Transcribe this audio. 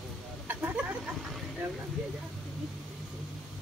Ya udah, dia aja.